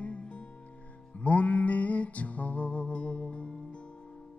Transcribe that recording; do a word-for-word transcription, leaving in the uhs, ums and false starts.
못 잊어.